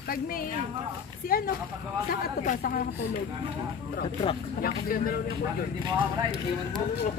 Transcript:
Pag may, si ano, saan ka to ba? Saan ka nakatulog? Sa truck.